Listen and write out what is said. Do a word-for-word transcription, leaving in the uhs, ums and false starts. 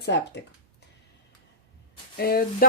Рецептик. Е,